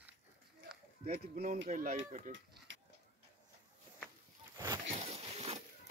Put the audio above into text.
त्यति बनाउनु कहिले लाग्यो कटेज?